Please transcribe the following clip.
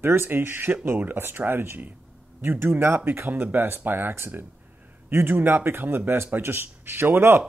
There's a shitload of strategy. You do not become the best by accident. You do not become the best by just showing up.